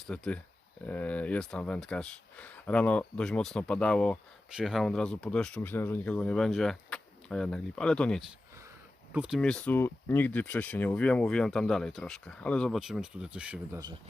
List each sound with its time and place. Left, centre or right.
0.1 s speech: centre